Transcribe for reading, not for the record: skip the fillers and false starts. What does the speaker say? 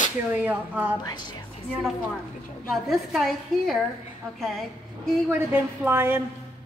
Imperial uniform. Now this guy here, okay, he would have been flying.